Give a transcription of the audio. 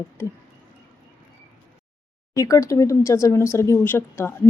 लागते. तिखट तुम्ही तुमच्या चवीनुसार घेऊ शकता.